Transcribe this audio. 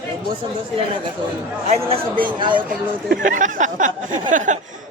Ubusan daw sila ng gasol. Ayaw nila sabihin ayaw pagluto nila ng asawa.